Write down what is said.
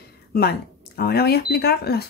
Vale, ahora voy a explicar las